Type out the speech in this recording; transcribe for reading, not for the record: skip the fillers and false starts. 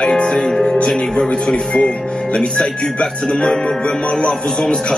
18, January 24. Let me take you back to the moment when my life was almost cut.